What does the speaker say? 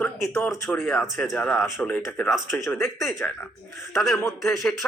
ইতর ছড়িয়ে আছে যারা আসলে এটাকে রাষ্ট্র হিসেবে দেখতেই চায় না। তাদের মধ্যে সেই।